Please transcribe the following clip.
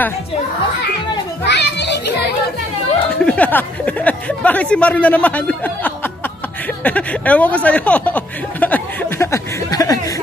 Bakit si Marina naman? Ewan ko sa'yo.